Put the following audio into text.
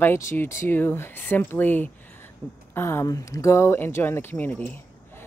Invite you to simply go and join the community.